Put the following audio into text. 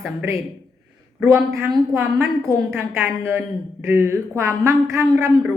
สำเร็จ รวมทั้งความมั่นคงทางการเงิน หรือความมั่งคั่งร่ำร